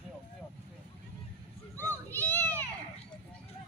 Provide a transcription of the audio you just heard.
Go here!